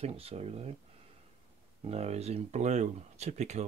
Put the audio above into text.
Think so though. No, he's in blue. Typical.